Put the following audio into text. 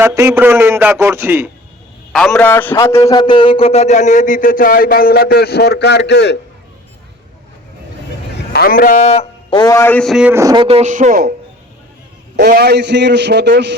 তীব্র নিন্দা করছি। আমরা সাথে সাথে এই কথা জানিয়ে দিতে চাই বাংলাদেশ সরকারকে, আমরা ওআইসির সদস্য।